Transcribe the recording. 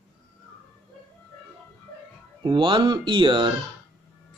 1 year.